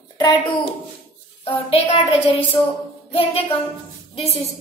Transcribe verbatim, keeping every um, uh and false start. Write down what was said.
try to uh, take our treasury. So when they come, this is.